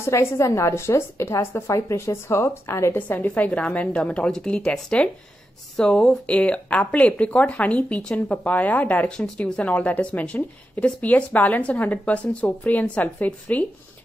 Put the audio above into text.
Moisturizes and nourishes. It has the 5 precious herbs and it is 75 gram and dermatologically tested. So apple, apricot, honey, peach and papaya, directions to use and all that is mentioned. It is pH balanced and 100% soap free and sulfate free.